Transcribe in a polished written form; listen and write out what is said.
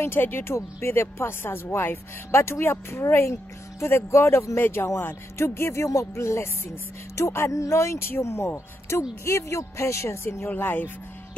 You to be the pastor's wife, but we are praying to the God of Major One to give you more blessings, to anoint you more, to give you patience in your life.